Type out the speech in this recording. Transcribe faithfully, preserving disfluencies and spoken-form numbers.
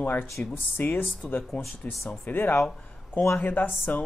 No artigo sexto da Constituição Federal, com a redação